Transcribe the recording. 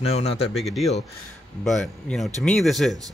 Not that big a deal. But, you know, to me this is.